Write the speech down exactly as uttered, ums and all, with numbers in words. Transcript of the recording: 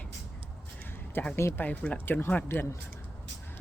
จากนี้ไปพุ่นละจนฮอดเดือน